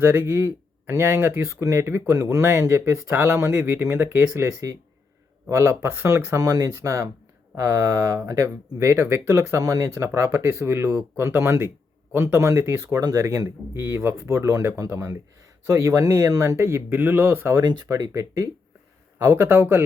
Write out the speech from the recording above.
జరిగి అన్యాయంగా తీసుకునేటివి కొన్ని ఉన్నాయని చెప్పేసి చాలామంది వీటి మీద కేసులేసి వాళ్ళ పర్సనల్కి సంబంధించిన, అంటే బయట వ్యక్తులకు సంబంధించిన ప్రాపర్టీస్ వీళ్ళు కొంతమంది తీసుకోవడం జరిగింది, ఈ వక్ఫ్ బోర్డులో ఉండే కొంతమంది. సో ఇవన్నీ ఏంటంటే ఈ బిల్లులో సవరించబడి పెట్టి అవకతవకలు.